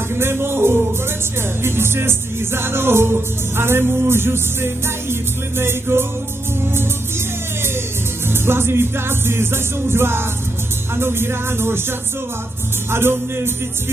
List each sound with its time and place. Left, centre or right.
0.1 s music: right
5.6 s music: right
8.3 s music: right
12.9 s music: right